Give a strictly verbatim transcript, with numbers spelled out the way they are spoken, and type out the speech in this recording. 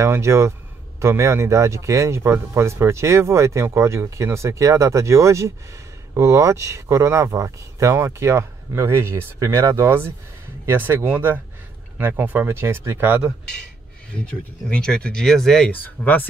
É onde eu tomei a unidade Kennedy, poliesportivo. Aí tem o código aqui, não sei o que, a data de hoje, o lote Coronavac. Então aqui, ó, meu registro. Primeira dose e a segunda, né, conforme eu tinha explicado, vinte e oito dias. vinte e oito dias, e é isso. Vacina.